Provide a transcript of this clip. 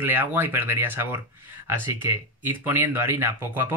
Agua y perdería sabor. Así que id poniendo harina poco a poco.